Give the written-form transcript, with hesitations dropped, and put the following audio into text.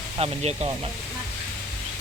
ถ้ามันเยอะก็มัด